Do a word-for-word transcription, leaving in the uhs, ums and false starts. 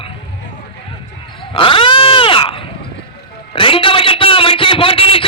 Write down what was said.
ఆ! రెండవ జత మంచి పోటీని.